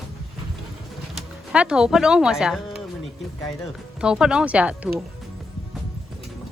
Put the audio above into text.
Haer tawq pardov-anr hmq-a siq-a. Tawq pardov-anr siq-a tuq.